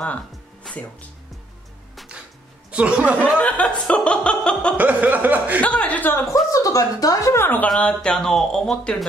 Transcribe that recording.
ま据え置き。そのまま。そう。だからちょっとコストとか大丈夫なのかなって思ってるんだ。